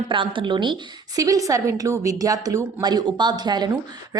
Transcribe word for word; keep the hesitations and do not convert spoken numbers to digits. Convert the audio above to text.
ప్రాంతంలోని సివిల్ సర్వెంట్లు, విద్యార్థులు మరియు ఉపాధ్యాయులను.